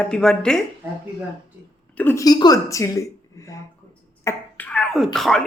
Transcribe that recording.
Happy birthday. Happy birthday. তুমি কি করছিলে? একটা খালি।